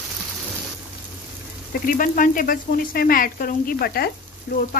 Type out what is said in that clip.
तकरीबन 1 टेबलस्पून इसमें मैं ऐड करूँगी बटर। लोअर।